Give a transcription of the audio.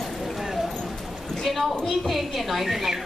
You know, we take the anointing.